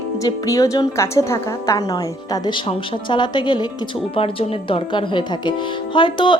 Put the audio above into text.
যে প্রিয়জন কাছে থাকা তা নয়, তাদের সংসার চালাতে গেলে কিছু উপার্জনের দরকার হয়ে থাকে। হয়তো।